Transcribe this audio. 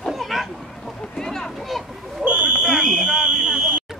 Come on, man. Come on.